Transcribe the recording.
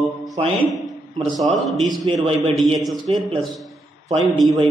Find, మరి solve d square y by dx square plus 5 dy.